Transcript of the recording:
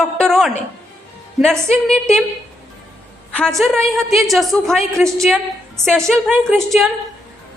ડોક્ટરો અને નર્સિંગની ટીમ હાજર રહી હતી. Jasubhai Christian, સેશિલભાઈ Christian.